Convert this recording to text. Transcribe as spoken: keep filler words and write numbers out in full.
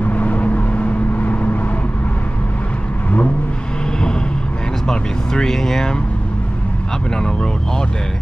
Man, it's about to be three A M I've been on the road all day.